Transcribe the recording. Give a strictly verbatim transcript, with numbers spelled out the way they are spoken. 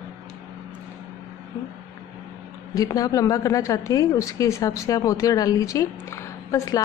जितना आप लंबा करना चाहते हैं उसके हिसाब से आप मोतिया डाल लीजिए। बस।